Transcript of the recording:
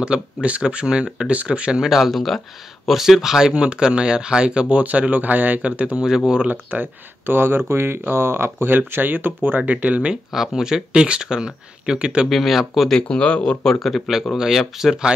मतलब डिस्क्रिप्शन में डाल दूंगा। और सिर्फ हाई मत करना यार, हाई का बहुत सारे लोग हाई हाई करते तो मुझे बोर लगता है। तो अगर कोई आपको हेल्प चाहिए तो पूरा डिटेल में आप मुझे टेक्स्ट करना, क्योंकि तभी मैं आपको देखूंगा और पढ़कर रिप्लाई करूंगा। या सिर्फ हाई।